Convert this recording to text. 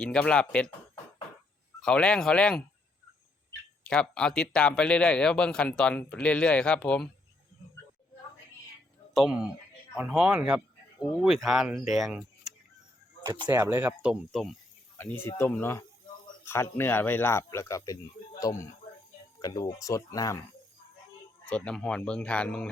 กินกับลาบเป็ด ข้าวแลง ข้าวแลง ครับ เอาติดตามไปเรื่อยๆ เดี๋ยวเบิ่งขั้นตอนเรื่อยๆ ครับผม ต้มฮ้อนๆ ครับ อุ้ย ถ่านแดง แซ่บๆ เลยครับ ต้ม อันนี้สิต้มเนาะ คัดเนื้อไว้ลาบ แล้วก็เป็นต้มกระดูกซดน้ำ ซดน้ำฮ้อน เบิ่งถ่าน เบิ่ง